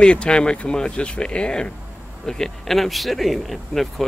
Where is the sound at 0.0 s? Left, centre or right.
Centre.